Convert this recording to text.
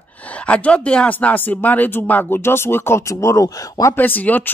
I just dey house now as a married woman, I go just wake up tomorrow. One person just.